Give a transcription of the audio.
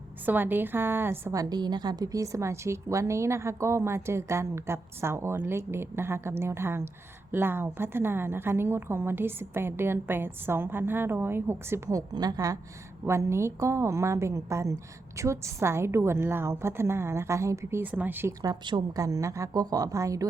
สวัสดีค่ะ สวัสดีนะคะพี่ๆสมาชิกวันนี้นะคะก็มาเจอกันกับสาวออนเลขเด็ดนะคะ กับแนวทางลาวพัฒนานะคะ ในงวดของวันที่ 18 เดือน 8 2566 นะคะ วันนี้ก็มาแบ่งปันชุดสายด่วนลาวพัฒนานะคะ ให้พี่ๆสมาชิกรับชมกันนะคะ ก็ขออภัยด้วย